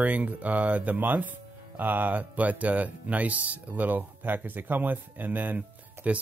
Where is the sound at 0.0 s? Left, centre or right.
Right.